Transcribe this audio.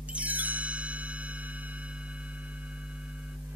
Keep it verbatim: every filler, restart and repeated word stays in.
(no speech)